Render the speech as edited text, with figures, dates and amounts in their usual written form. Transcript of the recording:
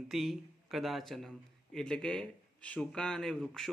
કદાચનમ, એટલે કે સૂકા અને વૃક્ષો.